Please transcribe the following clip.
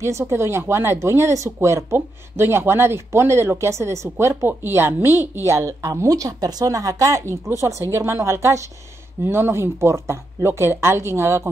Pienso que doña Juana es dueña de su cuerpo, doña Juana dispone de lo que hace de su cuerpo y a mí y a muchas personas acá, incluso al señor Manos Alcash, no nos importa lo que alguien haga con